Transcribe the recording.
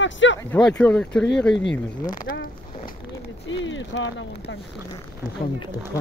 Все. Два черных терьера и немец, да? Да, немец. И Хана вон там сидит. Ну, Ханочка.